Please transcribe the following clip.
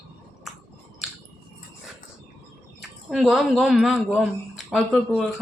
গরম গরম মা, গরম, অল্প অল্প করে।